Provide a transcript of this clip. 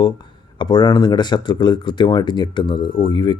അപ്പോഴാണ് നിങ്ങളുടെ ശത്രുക്കൾ കൃത്യമായിട്ട് ഞെട്ടുന്നത്. ഓ, ഈ വ്യക്തി.